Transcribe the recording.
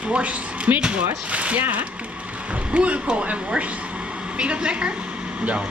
Worst. Met worst, ja. Boerenkool en worst. Vind je dat lekker? Ja.